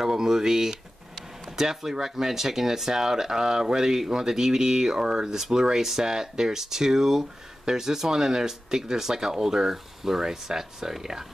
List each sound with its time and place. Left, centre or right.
0.0 s speech: centre